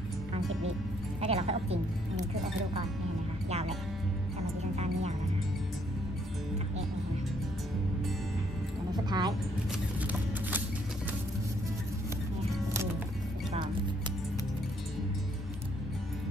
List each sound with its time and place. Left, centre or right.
1.2 s a woman's voice: right
3.4 s music: right
8.9 s music: centre
9.9 s a sound: centre